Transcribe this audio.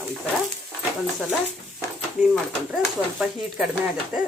ಈ ಥರ ಒಂದು ಸಲ ಕ್ಲೀನ್ ಮಾಡಿಕೊಂಡ್ರೆ ಸ್ವಲ್ಪ ಹೀಟ್ ಕಡಿಮೆ ಆಗುತ್ತೆ.